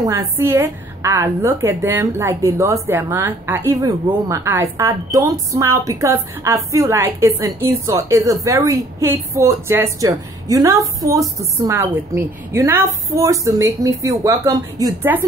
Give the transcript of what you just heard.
When I see it, I look at them like they lost their mind. I even roll my eyes. I don't smile because I feel like it's an insult. It's a very hateful gesture. You're not forced to smile with me. You're not forced to make me feel welcome. You definitely